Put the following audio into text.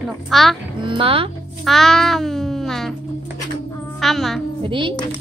No. A. Ma. Ama. Ama. Ri.